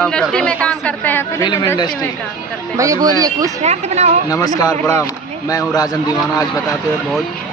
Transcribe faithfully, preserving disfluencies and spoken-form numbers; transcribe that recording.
Industry में काम करते हैं, फिल्म इंडस्ट्री में काम करते हैं। भैया बोलिए कुछ। नमस्कार, प्रणाम। मैं हूँ राजन दीवाना। आज बताते हुए बहुत।